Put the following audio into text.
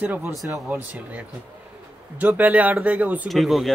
सिर्फ और सिर्फ होलसेल रेट में, जो पहले ऑर्डर देगा उसी को। ठीक हो गया।